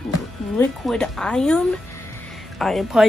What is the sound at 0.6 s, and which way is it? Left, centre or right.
A woman's voice, centre.